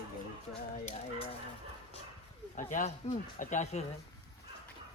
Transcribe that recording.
અચ્છા અચ્છા, શું છે?